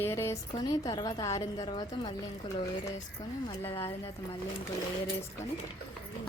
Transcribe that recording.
Layer వేసుకొని, తర్వాత ఆరిన తర్వాత మళ్ళీ ఇంకో లేయర్ వేసుకొని, మళ్ళీ అది ఆరిన తర్వాత మళ్ళీ ఇంకో లేయర్ వేసుకొని.